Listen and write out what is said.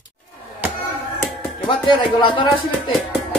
Coba teh regulator sih teh.